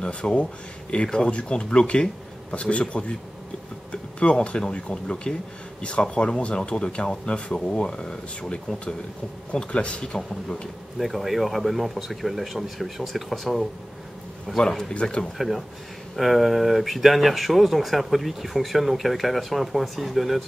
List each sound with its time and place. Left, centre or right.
0.0 s speech: left
1.0 s speech: centre
1.3 s speech: left
11.0 s speech: centre
14.6 s speech: centre
15.3 s speech: centre